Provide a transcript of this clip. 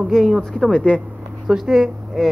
原因を突き止めて、そして、